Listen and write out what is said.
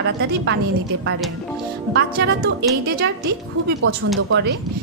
তাড়াতাড়ি বানিয়ে নিতে পারেন। বাচ্চারা তো এই ডেজার্টটি খুবই পছন্দ করে।